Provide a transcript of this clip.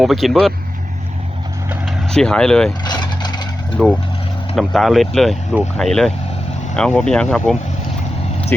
ไปกินเบิด ชิหายเลย ลูกน้ำตาเล็ดเลย ลูกไห้เลย เอา บ่เป็นหยังครับผม